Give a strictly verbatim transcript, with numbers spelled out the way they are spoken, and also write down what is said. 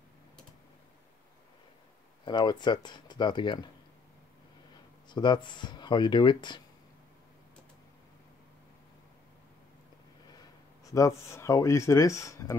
And now it's set to that again. So that's how you do it. So that's how easy it is. And